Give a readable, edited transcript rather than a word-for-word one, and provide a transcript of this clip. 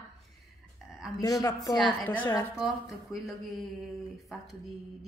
Vero rapporto, amicizia, il vero certo. rapporto è quello che è fatto di